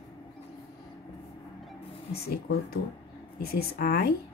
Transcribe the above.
Is equal to, this is I.